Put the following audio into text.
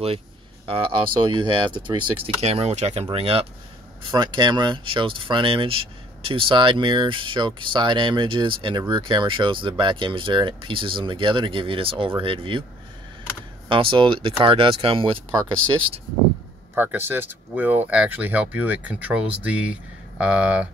Also, you have the 360 camera, which I can bring up. Front camera shows the front image. Two side mirrors show side images, and the rear camera shows the back image there, and it pieces them together to give you this overhead view. Also, the car does come with Park Assist. Park Assist will actually help you. It controls the